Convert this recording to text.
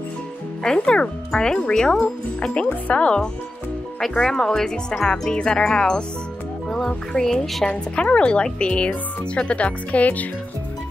I think they're, are they real? I think so. My grandma always used to have these at our house. Willow Creations. I kind of really like these. It's for the duck's cage.